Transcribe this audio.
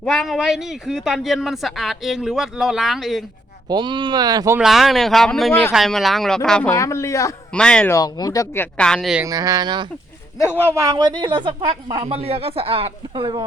วางเอาไว้นี่คือตอนเย็นมันสะอาดเองหรือว่าเราล้างเอง ผมล้างนะครับ อ๋อนึกว่า ไม่มีใครมาล้างหรอกครับผม นึกว่าหมามันเลีย ไม่หรอกผมจะจัดการเองนะฮะเนาะ นึกว่าวางไว้นี่แล้วสักพักหมามาเลียก็สะอาดอะไรประมาณ